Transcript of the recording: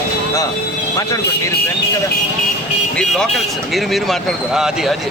మాట్లాడుకోండి, మీరు ఫ్రెండ్స్ కదా, మీరు లోకల్స్, మీరు మాట్లాడుకోండి. అది.